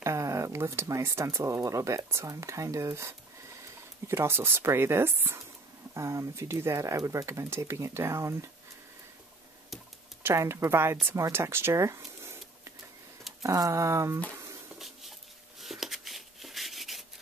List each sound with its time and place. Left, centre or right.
0.0 s a sound: right
0.8 s speech: right
5.9 s speech: right
10.2 s speech: right
13.4 s speech: right
15.6 s rub: centre